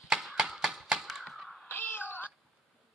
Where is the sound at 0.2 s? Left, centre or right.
Centre.